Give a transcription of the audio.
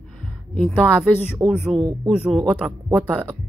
Então, às vezes uso outra.